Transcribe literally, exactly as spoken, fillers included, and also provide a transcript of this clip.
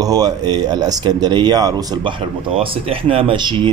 هو الإسكندرية عروس البحر المتوسط. إحنا ماشيين.